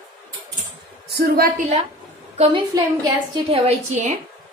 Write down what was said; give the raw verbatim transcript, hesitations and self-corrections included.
सुरुवातीला कमी फ्लेम गॅसची ठेवायची आहे.